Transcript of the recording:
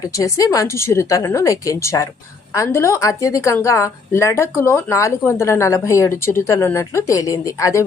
చేసి మంచు చిరుతలను లెక్కించారు. అందులో అత్యధికంగా లడఖ్లో 447 చిరుతలున్నట్లు తేలింది. అదే.